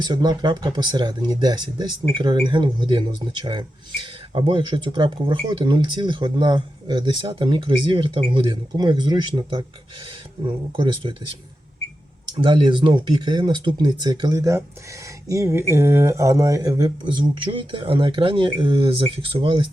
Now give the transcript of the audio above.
Одна крапка посередині 10. 10 мікрорентген в годину означає. Або якщо цю крапку враховувати, 0,1 мікрозіверта в годину. Кому як зручно, так, ну, користуйтесь. Далі знов пікає, наступний цикл йде. І ви звук чуєте, а на екрані зафіксувались.